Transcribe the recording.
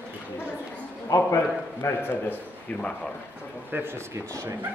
Opel, Mercedes, firma Horch. Te wszystkie trzy.